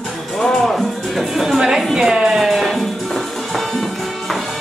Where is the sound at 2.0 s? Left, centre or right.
Centre.